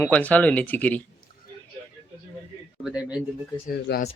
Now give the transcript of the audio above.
મૂકવાનું ચાલુ નથી કરી. બધા મહેંદી મૂકે છે. તો આ.